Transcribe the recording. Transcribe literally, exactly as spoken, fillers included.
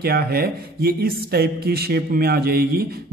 क्या है, ये इस टाइप की शेप में आ जाएगी।